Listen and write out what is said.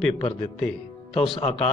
Paper दित्ते तां उस आकाश।